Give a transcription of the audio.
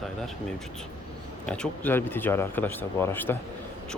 Detaylar mevcut. Yani çok güzel bir ticari arkadaşlar bu araçta. Çok